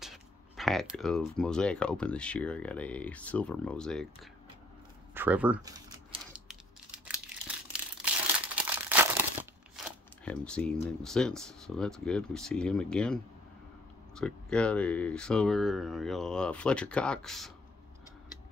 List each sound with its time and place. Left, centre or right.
0.0 s speech: centre
5.1 s typing: centre
8.8 s crumpling: centre
9.8 s a sound: centre
10.2 s speech: centre